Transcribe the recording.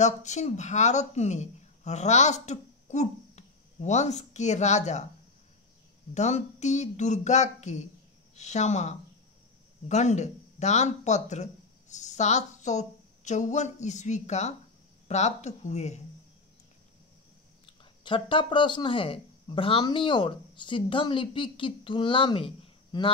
दक्षिण भारत में राष्ट्रकूट वंश के राजा दंती दुर्गा के क्षमागंड दान पत्र 754 ईस्वी का प्राप्त हुए हैं। छठा प्रश्न है, ब्राह्मणी और सिद्धम लिपि की तुलना में।